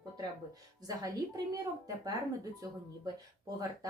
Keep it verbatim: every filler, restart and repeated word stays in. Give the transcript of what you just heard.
Потреби взагалі, приміром, тепер ми до цього ніби повертаємося.